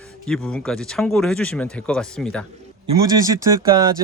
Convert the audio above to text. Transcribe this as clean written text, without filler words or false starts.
이 부분까지 참고를 해주시면 될 것 같습니다. 리무진 시트까지.